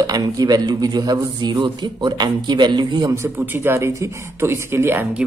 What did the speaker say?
M की value भी जो है वो जीरो होती है और m की वैल्यू ही हमसे पूछी जा रही थी, तो इसके लिए m की।